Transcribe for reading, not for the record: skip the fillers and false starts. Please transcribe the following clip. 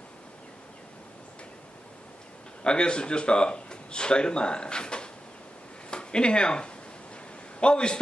I guess it's just a state of mind. Anyhow, all these